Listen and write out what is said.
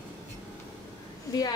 Vi er